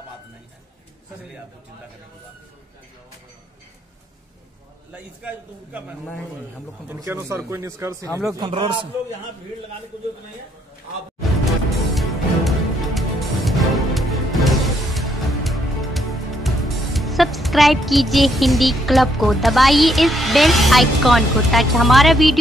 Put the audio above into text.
बात नहीं है, इसलिए आपको चिंता करने की बात नहीं। इसका तो उनका नहीं, हम लोग इनके अनुसार कोई निष्कर्ष ही हम लोग कंट्रोल आप लोग यहाँ भीड़ लगाने की जरूरत नहीं है। आप सब्सक्राइब कीजिए हिंदी क्लब को, दबाइए इस बेल आइकॉन को ताकि हमारा वीडियो।